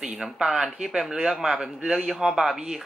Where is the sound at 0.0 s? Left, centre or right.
Centre.